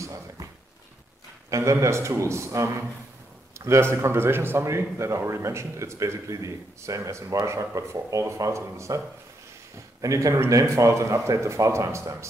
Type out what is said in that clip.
I think. And then there's tools. There's the conversation summary that I already mentioned. It's basically the same as in Wireshark, but for all the files in the set. And you can rename files and update the file timestamps.